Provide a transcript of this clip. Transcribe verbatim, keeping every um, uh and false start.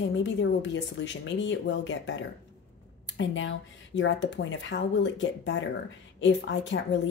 Maybe there will be a solution. Maybe it will get better. And now you're at the point of how will it get better if I can't really